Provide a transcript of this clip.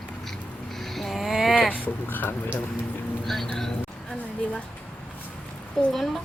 แน่ ซูมค้างไว้ทำไม อันไหนดีวะ ปูมันบ่